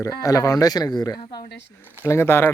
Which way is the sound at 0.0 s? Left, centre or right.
Left.